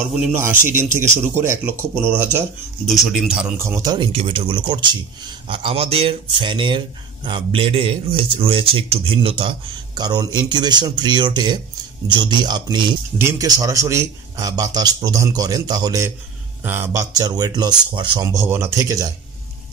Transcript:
সর্বনিম্ন 80 ডিম থেকে শুরু করে 1,15,200 ডিম ধারণ ক্ষমতার ইনকিউবেটরগুলো করছি। আর আমাদের ফ্যানের ব্লেডে রয়েছে একটু ভিন্নতা, কারণ ইনকিউবেশন পিরিয়ডে যদি আপনি ডিমকে সরাসরি বাতাস প্রদান করেন তাহলে বাচ্চার ওয়েট লস হওয়ার সম্ভাবনা থেকে যায়।